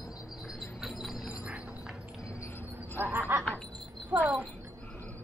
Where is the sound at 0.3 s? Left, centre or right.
Centre.